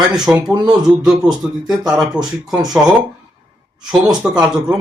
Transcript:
বাহিনী সম্পূর্ণ যুদ্ধ প্রস্তুতিতে তারা প্রশিক্ষণ সহ সমস্ত কার্যক্রম।